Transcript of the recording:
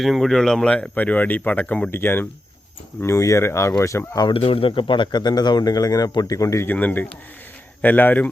കൂടിയുള്ള നമ്മളെ പരിപാടി പടക്കം പൊട്ടിക്കാനും ന്യൂ ഇയർ ആഘോഷം. അവിടുന്ന് ഇവിടുന്നൊക്കെ പടക്കത്തിന്റെ സൗണ്ടുകൾ ഇങ്ങനെ പൊട്ടിക്കൊണ്ടിരിക്കുന്നുണ്ട്. എല്ലാവരും.